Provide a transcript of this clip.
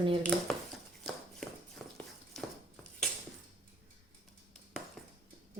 பண்ணிடுங்க.